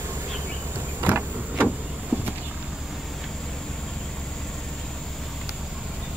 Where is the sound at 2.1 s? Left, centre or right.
Right.